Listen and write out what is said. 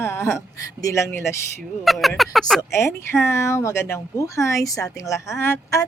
Di lang nila sure. So anyhow, magandang buhay sa ating lahat at